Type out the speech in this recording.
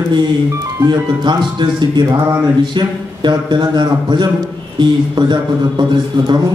మీ యొక్క కాన్స్టిట్యున్సీకి రారా అనే విషయం యావత్ తెలంగాణ ప్రజలు ఈ ప్రజాప్రతినిధుల క్రమం.